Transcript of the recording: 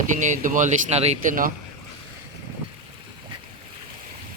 Dinidemolish na rito, no?